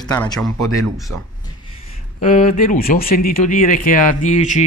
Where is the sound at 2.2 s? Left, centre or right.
Left.